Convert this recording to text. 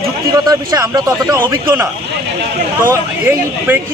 যুক্তিগতার বিষয়ে আমরা ততটা অভিজ্ঞ না। তো এই প্রেক্ষিতে।